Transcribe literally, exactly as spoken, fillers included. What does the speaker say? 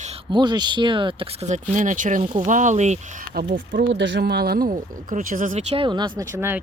Може, ще, так сказати, не начеренкували або в продажі мало. Ну, коротше, зазвичай у нас починають.